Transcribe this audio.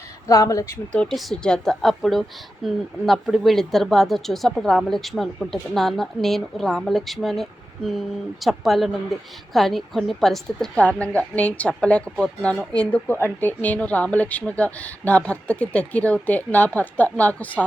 రామలక్ష్మితోటి సుజాత. అప్పుడు వీళ్ళిద్దరు బాధ చూసి అప్పుడు రామలక్ష్మి అనుకుంటుంది, నాన్న నేను రామలక్ష్మి అని చెప్పాలని ఉంది, కానీ కొన్ని పరిస్థితుల కారణంగా నేను చెప్పలేకపోతున్నాను. ఎందుకు అంటే నేను రామలక్ష్మిగా నా భర్తకి దగ్గరవుతే నా భర్త నాకు.